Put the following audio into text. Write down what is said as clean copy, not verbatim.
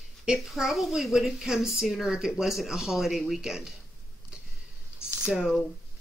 It probably would have come sooner if it wasn't a holiday weekend. So.